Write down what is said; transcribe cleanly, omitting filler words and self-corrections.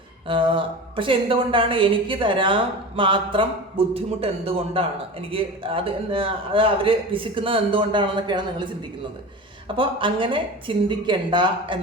പക്ഷെ എന്തുകൊണ്ടാണ് എനിക്ക് തരാൻ മാത്രം ബുദ്ധിമുട്ട്, എന്തുകൊണ്ടാണ് എനിക്ക് അത് അവർ പിശുക്കുന്നത് എന്തുകൊണ്ടാണെന്നൊക്കെയാണ് നിങ്ങൾ ചിന്തിക്കുന്നത്. അപ്പോൾ അങ്ങനെ ചിന്തിക്കണ്ട.